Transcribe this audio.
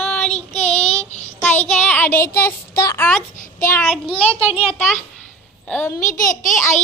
आणि काही काही काय आणायचं असतं आज, ते आणलेत आणि आता मी देते आई.